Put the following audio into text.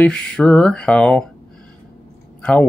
Sure how